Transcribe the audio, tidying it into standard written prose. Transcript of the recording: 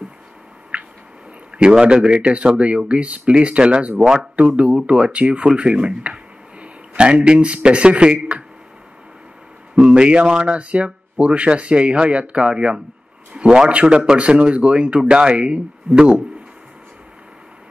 You are the greatest of the yogis. Please tell us what to do to achieve fulfillment. And in specific, mriyamanasya purushasya iha yat karyam. What should a person who is going to die do?